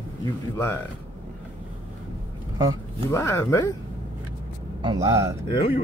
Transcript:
You live. Huh? You live, man. I'm live. Yeah, who you?